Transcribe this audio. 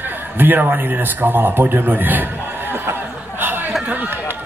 Výrava nikdy nesklamala, pojďme do nich.